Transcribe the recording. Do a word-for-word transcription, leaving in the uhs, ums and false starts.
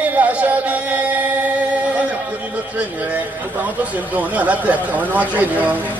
لشديد. Wọ́n lè kú nínú tírèènì rẹ, gbogbo àwọn tó sì ń dùn ní àlátẹ̀ẹ̀kan wọn ni wọ́n tírèènì wọn.